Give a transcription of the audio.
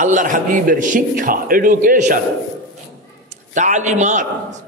আল্লাহর হাবিবের শিক্ষা, এডুকেশন, তালিমাত।